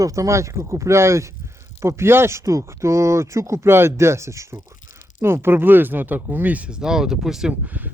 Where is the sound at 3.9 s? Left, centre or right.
Right.